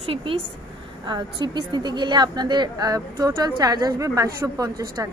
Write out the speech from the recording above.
Three piece নিতে গেলে আপনাদের টোটাল চার্জ আসবে 2250 টাকা।